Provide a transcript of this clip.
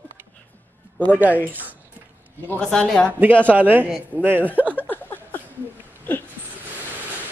Ito na guys. Hindi ko kasali ha. Hindi ka kasali? Hindi. Hindi.